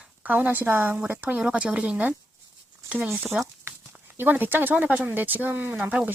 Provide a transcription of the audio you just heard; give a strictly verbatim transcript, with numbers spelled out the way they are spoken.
가오나시랑 뭐 레터링 여러 가지가 그려져 있는 두 명 인스고요. 이거는 백 장에 천 원에 파셨는데 지금은 안 팔고 계시네요.